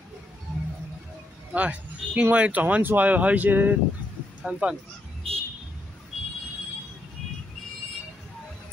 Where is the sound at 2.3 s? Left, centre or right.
Centre.